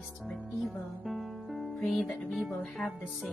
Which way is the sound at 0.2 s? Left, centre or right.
Centre.